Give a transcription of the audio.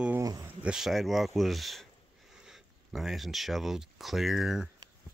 The sidewalk was nice and shoveled clear.